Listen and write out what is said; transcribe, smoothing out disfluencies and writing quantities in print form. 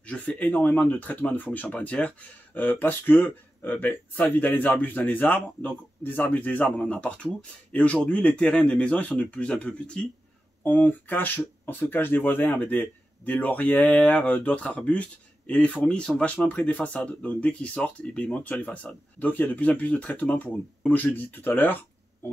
Je fais énormément de traitements de fourmis charpentières parce que ça vit dans les arbustes, dans les arbres. Donc des arbustes, des arbres, on en a partout. Et aujourd'hui, les terrains des maisons, ils sont de plus en plus petits. On se cache des voisins avec des laurières, d'autres arbustes. Et les fourmis sont vachement près des façades. Donc dès qu'ils sortent, eh bien, ils montent sur les façades. Donc il y a de plus en plus de traitements pour nous. Comme je l'ai dit tout à l'heure, on